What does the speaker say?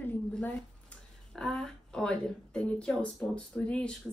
Lindo, né? Ah, olha, tem aqui, ó, os pontos turísticos.